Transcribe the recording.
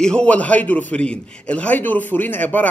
إيه هو الهيدروفيرين؟ الهيدروفيرين عبارة